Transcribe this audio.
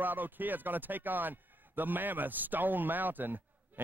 Kid's going to take on the Mammoth Stone Mountain.